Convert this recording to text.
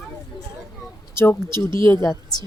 চোখ জুড়িয়ে যাচ্ছে।